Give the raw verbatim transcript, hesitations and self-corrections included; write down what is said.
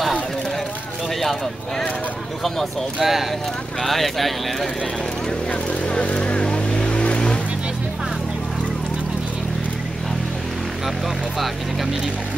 ล่าอะไรเงี้ยก็พยายามแบบเอ่อดูความเหมาะสมอะไรเงี้ยครับ ได้อยากได้อยู่แล้ว ยังไงช่วยฝากหน่อยค่ะกิจกรรมดี ครับ ครับก็ขอฝากกิจกรรมดีๆของ